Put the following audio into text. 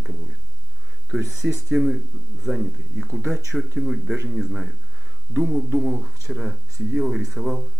Будет. То есть все стены заняты. И куда что тянуть, даже не знаю. Думал, думал вчера, сидел, рисовал.